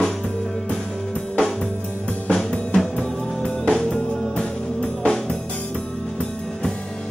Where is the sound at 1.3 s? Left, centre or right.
Centre.